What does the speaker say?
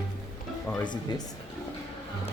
Oh, is it this?